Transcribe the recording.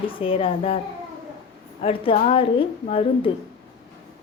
சேராதார். அடுத்து 6 மருந்து.